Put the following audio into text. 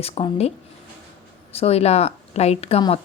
వేసుకోండి. సో ఇలా లైట్గా మొత్తం.